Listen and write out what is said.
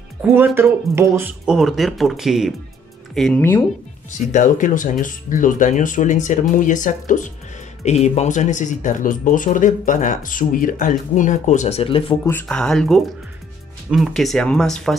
4 Boss Order, porque en Mew, si dado que los daños suelen ser muy exactos, vamos a necesitar los Boss Order para subir alguna cosa, hacerle focus a algo que sea más fácil.